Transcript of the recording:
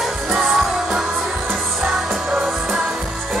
Now.